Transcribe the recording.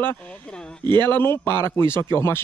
E ela não para com isso aqui, ó.